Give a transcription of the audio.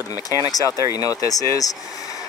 The mechanics out there, you know what this is.